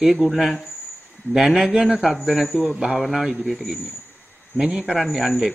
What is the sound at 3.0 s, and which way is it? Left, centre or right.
Speech, centre.